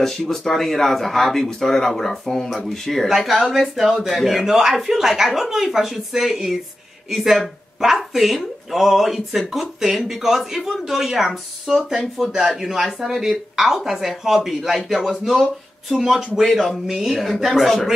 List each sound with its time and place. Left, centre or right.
0.0 s speech: centre
15.9 s speech: centre